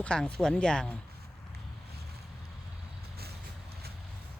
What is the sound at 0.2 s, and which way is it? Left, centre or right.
Speech, centre.